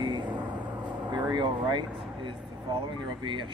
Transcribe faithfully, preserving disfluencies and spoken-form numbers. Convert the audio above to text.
The burial rite is the following. There will be a